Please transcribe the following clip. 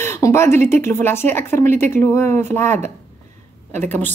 ومن بعد اللي تاكلوا في العشاء أكثر من اللي تاكلوا في العادة. هذاك مش.